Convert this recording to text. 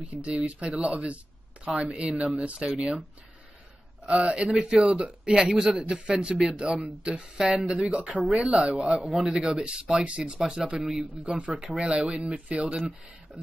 We can do. He's played a lot of his time in Estonia. In the midfield, yeah, he was a defensive mid on defend, and then we got Carillo. I wanted to go a bit spicy and spice it up, and we've gone for a Carillo in midfield, and